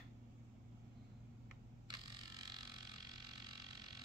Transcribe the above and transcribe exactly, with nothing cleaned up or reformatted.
(no speech)